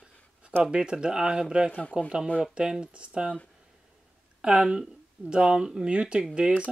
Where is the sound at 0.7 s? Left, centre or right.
Right.